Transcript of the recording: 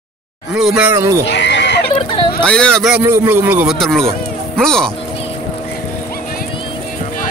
ಮುಳುಗು, ಬೇಡ ಬೇಡ, ಮುಳುಗು. ಇಲ್ಲ ಬೇಡ, ಮುಳುಗು ಮುಳುಗು ಮುಳುಗು, ಬರ್ತಾರೆ, ಮುಳುಗು ಮುಳುಗು.